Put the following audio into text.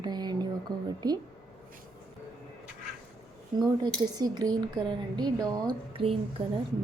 ఉంటాయండి ఒక్కొక్కటి. ఇంకొకటి వచ్చేసి గ్రీన్ కలర్ అండి, dark green colour.